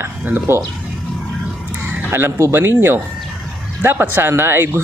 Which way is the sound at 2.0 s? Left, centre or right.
Right.